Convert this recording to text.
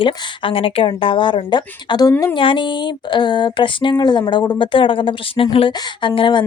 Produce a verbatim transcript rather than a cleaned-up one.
അങ്ങനെയൊക്കെ ഉണ്ടാവാറുണ്ട്. അതൊന്നും ഞാൻ ഈ പ്രശ്നങ്ങൾ, നമ്മുടെ കുടുംബത്തിൽ നടക്കുന്ന പ്രശ്നങ്ങൾ അങ്ങനെ വന്ന്.